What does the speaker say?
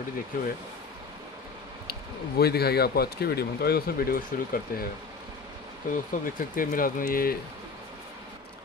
देखे हुए वही दिखाएगा आपको आज की वीडियो में। तो आइए दोस्तों वीडियो शुरू करते हैं। तो दोस्तों देख सकते हैं मेरे हाथ में ये।